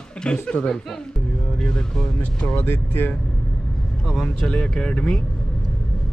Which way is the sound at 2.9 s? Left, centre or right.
Left.